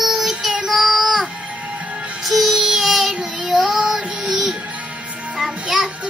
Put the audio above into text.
いても消えるより300。